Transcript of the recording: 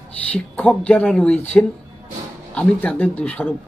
শিক্ষক যারা রয়েছেন আমি তাদের দোষারোপ।